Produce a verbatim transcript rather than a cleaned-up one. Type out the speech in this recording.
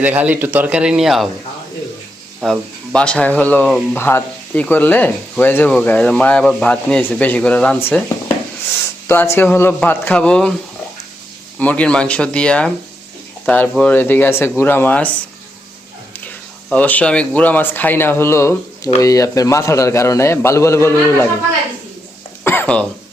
খালি একটু তরকারি নিয়ে হবে, বাসায় হলো ভাত ই করলে হয়ে যাবো গায়ে। মা আবার ভাত নিয়ে এসে বেশি করে রাঁধছে। তো আজকে হলো ভাত খাবো মুরগির মাংস দিয়া, তারপর এদিকে আছে গুড়া মাছ। অবশ্য আমি গুড়া মাছ খাই না হলো ওই আপনার মাথাটার কারণে, বালু বালু বালু বালু লাগে।